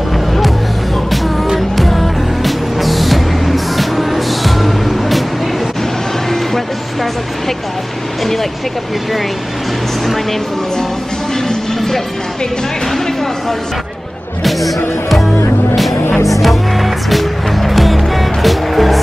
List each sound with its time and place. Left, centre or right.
1.8 s music: centre
11.4 s a sound: centre
16.3 s music: centre